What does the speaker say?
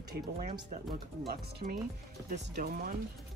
Table lamps that look luxe to me. This dome one.